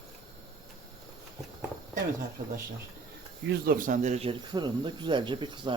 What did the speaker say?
Evet arkadaşlar, 190 derecelik fırında güzelce bir kızar.